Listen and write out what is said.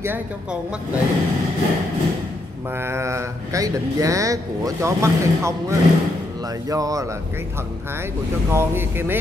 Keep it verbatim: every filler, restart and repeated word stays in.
Giá chó con mắc tiền, mà cái định giá của chó mắc hay không á là do là cái thần thái của chó con với cái nét.